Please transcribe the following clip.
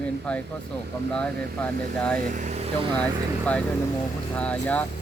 วรภัยข้อโศกกำร้ายเวพานใดๆ จงหายสิ้นไปด้วยนโมพุทธายะ